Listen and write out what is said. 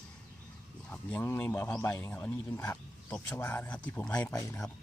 นี่ครับเลี้ยงในบ่อผ้าใบนะครับ อันนี้เป็นผักตบชวานะครับ ที่ผมให้ไปนะครับ